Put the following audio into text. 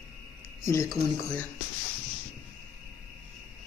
Y les comunico ya.